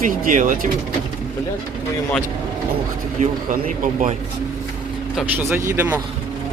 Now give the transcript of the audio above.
Фиг делать. Блять, твою мать. Ох ти, йоханий бабай. Так що заїдемо.